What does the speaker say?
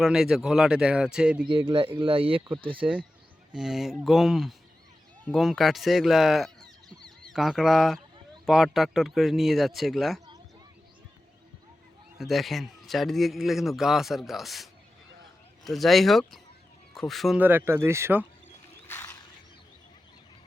এই যে ঘোলাটে দেখা যাচ্ছে, এদিকে এগুলা এগুলা ইয়ে করতেছে, গম গম কাটছে, এগুলা কাঁকড়া পাওয়ার ট্রাক্টর করে নিয়ে যাচ্ছে এগুলা। দেখেন চারিদিকে এগুলা কিন্তু গাছ আর গাছ। তো যাই হোক, খুব সুন্দর একটা দৃশ্য।